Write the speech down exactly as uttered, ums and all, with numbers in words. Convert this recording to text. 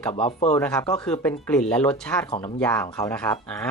กับวัฟเฟิลนะครับก็คือเป็นกลิ่นและรสชาติของน้ำยาของเขานะครับอ่า